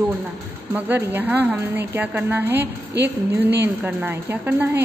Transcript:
जोड़ना, मगर यहाँ हमने क्या करना है, एक न्यूनन करना है। क्या करना है?